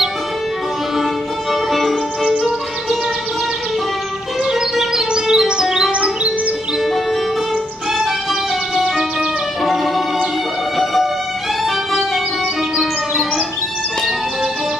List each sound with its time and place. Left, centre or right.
1.5 s music: centre
4.5 s music: centre
8.0 s music: centre
11.6 s music: centre